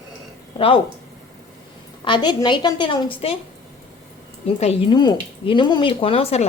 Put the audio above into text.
రావు. అదే నైట్ అంతా ఇలా ఉంచితే ఇంకా ఇనుము మీరు కొనవసరం.